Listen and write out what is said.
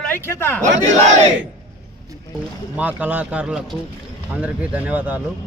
ఐక్యత. మా కళాకారులకు అందరికీ ధన్యవాదాలు.